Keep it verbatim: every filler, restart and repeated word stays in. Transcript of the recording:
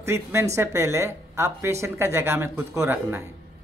Treatment से पहले आप पेशेंट का जगह में खुद को रखना है।